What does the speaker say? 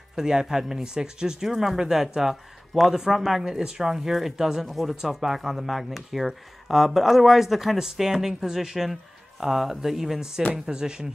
for the iPad mini 6. Just do remember that while the front magnet is strong here, it doesn't hold itself back on the magnet here. But otherwise, the kind of standing position, the even sitting position